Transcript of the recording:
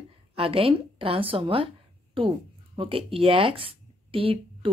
Again transformer 2. Okay, XT2.